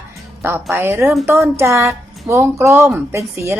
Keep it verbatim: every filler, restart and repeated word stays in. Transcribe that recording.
ต่อไปเริ่มต้นจากวงกลมเป็นสี